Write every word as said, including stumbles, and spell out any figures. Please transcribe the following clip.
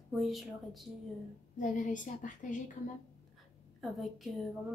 Oui, je leur ai dit. Euh, Vous avez réussi à partager quand même? Avec euh, vraiment.